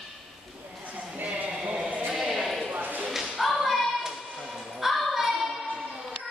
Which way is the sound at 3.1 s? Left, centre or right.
Centre.